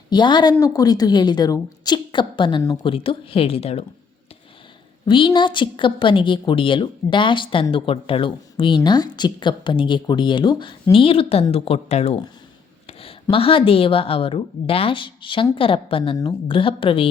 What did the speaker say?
ಯಾರನ್ನು ಕುರಿತು ಹೇಳಿದರು? ಚಿಕ್ಕಪ್ಪನನ್ನು ಕುರಿತು ಹೇಳಿದಳು. ವೀಣಾ ಚಿಕ್ಕಪ್ಪನಿಗೆ ಕುಡಿಯಲು ಡ್ಯಾಶ್ ತಂದುಕೊಟ್ಟಳು. ವೀಣಾ ಚಿಕ್ಕಪ್ಪನಿಗೆ ಕುಡಿಯಲು ನೀರು ತಂದುಕೊಟ್ಟಳು. ಮಹಾದೇವ ಅವರು ಡ್ಯಾಶ್ ಶಂಕರಪ್ಪನನ್ನು ಗೃಹ ಪ್ರವೇಶ.